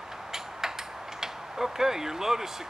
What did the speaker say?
Okay, your load is secure.